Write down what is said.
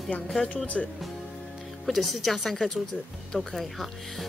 2颗珠子，或者是加3颗珠子都可以哈。